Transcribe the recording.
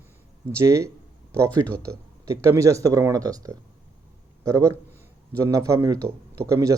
जे प्रॉफिट होतं ते कमी जास्त प्रमाणात असतं, बरोबर? जो नफा मिळतो तो कमी जास्त.